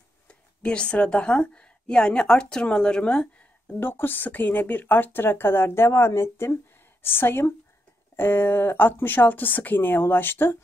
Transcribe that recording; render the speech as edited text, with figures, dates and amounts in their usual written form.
Bir sıra daha, yani arttırmalarımı 9 sık iğne bir arttıra kadar devam ettim. Sayım 66 sık iğneye ulaştı.